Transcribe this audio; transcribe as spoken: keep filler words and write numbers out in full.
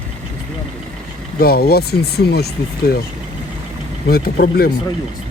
Що, стоянка запрещена? Да, у вас він всю ночь тут стоял. Но это проблема. Район.